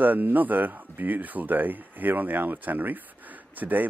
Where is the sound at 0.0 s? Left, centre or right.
Right.